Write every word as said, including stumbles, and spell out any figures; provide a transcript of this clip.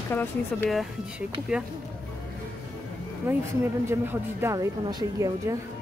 Kilka roślin sobie dzisiaj kupię. No i w sumie będziemy chodzić dalej po naszej giełdzie.